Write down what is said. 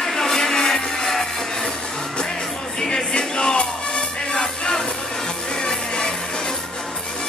Ahí lo tiene. Eso sigue siendo el aplauso de ustedes.